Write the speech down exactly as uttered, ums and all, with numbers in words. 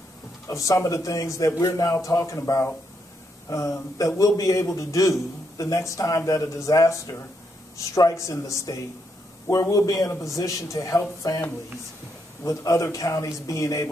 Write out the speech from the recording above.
Of some of the things that we're now talking about um, that we'll be able to do the next time that a disaster strikes in the state, where we'll be in a position to help families with other counties being able.